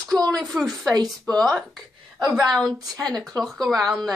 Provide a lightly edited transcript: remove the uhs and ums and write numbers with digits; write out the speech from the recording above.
Scrolling through Facebook around 10 o'clock, around there.